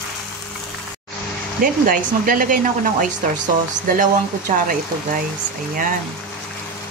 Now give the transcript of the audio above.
Then guys, maglalagay na ako ng oyster sauce. 2 kutsara ito guys. Ayan.